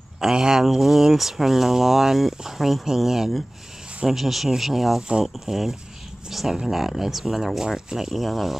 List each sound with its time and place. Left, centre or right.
0.2 s speech: centre